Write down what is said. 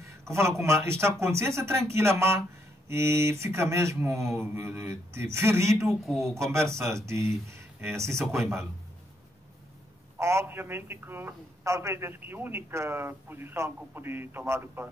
Ku fala kuma sta konsiensia tranquila, ma i fika mesmu feridu ku kombersas di Sissoco Embaló. Obviamente ki talvez es ki únika pozison ku pudi tomadu pa.